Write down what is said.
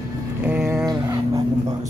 And Magnum box.